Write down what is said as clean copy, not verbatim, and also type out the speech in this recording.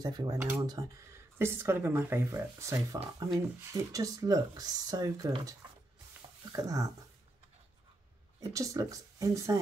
Everywhere now, aren't I? This has got to be my favourite so far. I mean, it just looks so good. Look at that. It just looks insane.